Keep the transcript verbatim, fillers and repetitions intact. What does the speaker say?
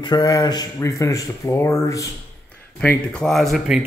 Trash, refinish the floors, paint the closet, paint